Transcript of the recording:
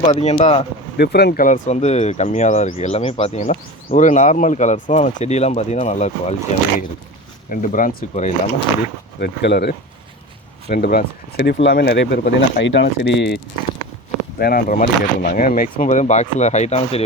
பார்த்தீங்கன்னா different colours வந்து கம்மியாக தான் இருக்குது. எல்லாமே பார்த்தீங்கன்னா ஒரு நார்மல் கலர்ஸ் தான். அந்த செடியெல்லாம் பார்த்தீங்கன்னா நல்லா குவாலிட்டியாகவே இருக்குது. ரெண்டு பிரான்ச்சு குறையில்லாமல் செடி ரெட் கலரு ரெண்டு பிரான்ச் செடி ஃபுல்லாமே. நிறைய பேர் பார்த்தீங்கன்னா ஹைட்டான செடி வேணான்ற மாதிரி கேட்டிருந்தாங்க. மேக்ஸிமம் பார்த்தீங்கன்னா பாக்ஸில் ஹைட்டான செடி.